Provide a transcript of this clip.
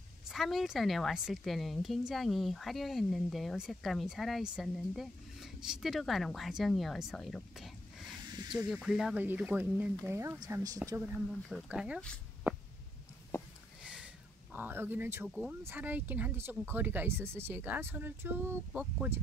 3일 전에 왔을 때는 굉장히 화려했는데요. 색감이 살아있었는데 시들어가는 과정이어서 이렇게 이쪽에 군락을 이루고 있는데요. 잠시 이쪽을 한번 볼까요? 여기는 조금 살아있긴 한데 조금 거리가 있어서 제가 손을 쭉 뻗고.